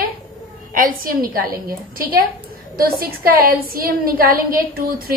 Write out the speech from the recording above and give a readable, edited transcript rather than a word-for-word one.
LCM निकालेंगे, ठीक है। तो 6 का एलसीएम निकालेंगे 2 3।